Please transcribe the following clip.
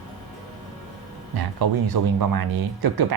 นะก็วิ่งสวิงประมาณนี้เกือบเกือบ